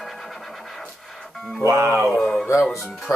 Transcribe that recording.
Wow. Oh, that was impressive.